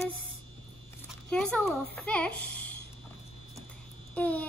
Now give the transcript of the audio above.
Here's a little fish.